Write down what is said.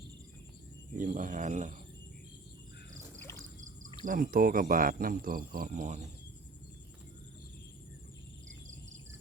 อิ่มอาหารแล้ว ลำโตกะบาดนำตัวพ่อหมอนี่